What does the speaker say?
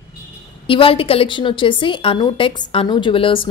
ఇవాల్టి కలెక్షన్ వచ్చేసి అనుటెక్స్ అను జ్యువెలర్స్.